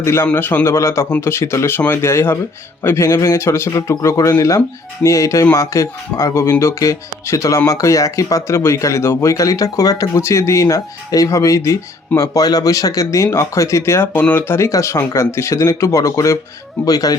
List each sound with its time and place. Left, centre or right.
0.0 s a man's voice: left
0.3 s a man's voice: left
14.2 s a man's voice: left
14.7 s speech: left